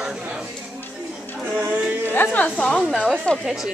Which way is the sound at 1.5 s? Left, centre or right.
Right.